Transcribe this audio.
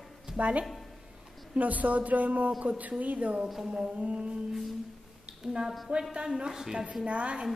¿Vale? Nosotros hemos construido como unas puertas, ¿no? Sí. Que al final.